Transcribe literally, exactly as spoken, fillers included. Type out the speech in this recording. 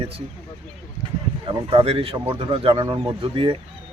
এবং তাদের এই সম্বর্ধনা জানানোর মধ্য দিয়ে।